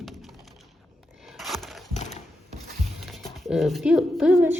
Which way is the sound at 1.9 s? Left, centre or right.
Left.